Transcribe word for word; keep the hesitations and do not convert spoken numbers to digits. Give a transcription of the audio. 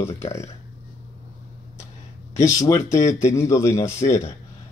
De caer. Qué suerte he tenido de nacer.